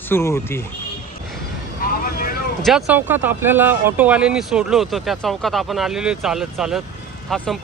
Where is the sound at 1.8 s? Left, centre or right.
Left.